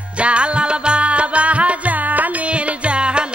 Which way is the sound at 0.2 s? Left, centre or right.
Right.